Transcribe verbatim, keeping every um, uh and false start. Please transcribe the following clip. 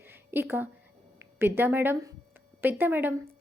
ఇక పెద్ద మేడం, పెద్ద మేడం.